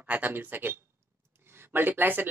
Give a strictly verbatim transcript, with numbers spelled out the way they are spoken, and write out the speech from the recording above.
फायदा मिल सके। मल्टीप्लाई से।